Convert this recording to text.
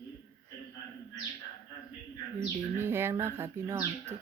อยู่ดีมีแฮงเนาะค่ะพี่น้องทุก